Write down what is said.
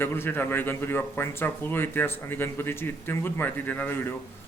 दगडूशेठ हलवाई गणपती बाप्पांचा पूर्व इतिहास आणि गणपतीची इत्यंभूत माहिती देणारा व्हिडिओ.